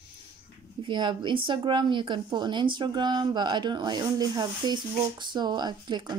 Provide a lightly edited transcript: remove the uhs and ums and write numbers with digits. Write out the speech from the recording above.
If you have Instagram, you can put on Instagram, but I don't, I only have Facebook, so I click on.